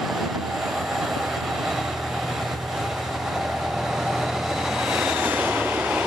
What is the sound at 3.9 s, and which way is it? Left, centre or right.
Vehicle, centre.